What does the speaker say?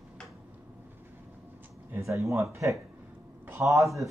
Is that you want to pick positive